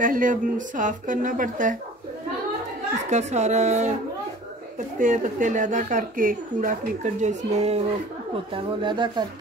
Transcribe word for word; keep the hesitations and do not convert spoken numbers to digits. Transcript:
पहले साफ़ करना पड़ता है इसका सारा, पत्ते पत्ते लहदा करके, कूड़ा करकट जो इसमें वो होता है वो लहदा करके।